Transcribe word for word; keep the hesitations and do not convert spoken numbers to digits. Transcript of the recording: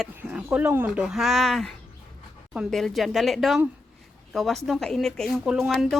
Ah, kulong mundo ha. Pang Belgian. Dali dong. Gawas dong, kainit kay yung kulungan dong.